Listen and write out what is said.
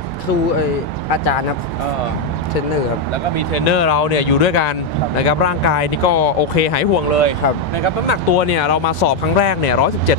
ครูอาจารย์ครับ เออ เทรนเนอร์ครับ แล้วก็มีเทรนเนอร์เราเนี่ยอยู่ด้วยกันนะครับร่างกายนี่ก็โอเคหายห่วงเลย ครับ นะครับน้ำหนักตัวเนี่ยเรามาสอบครั้งแรกเนี่ย117